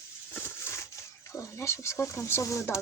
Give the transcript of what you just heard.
Головне, щоб з котком все було добре.